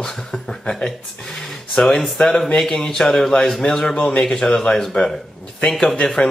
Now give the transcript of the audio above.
Right? So instead of making each other's lives miserable, make each other's lives better. Think of different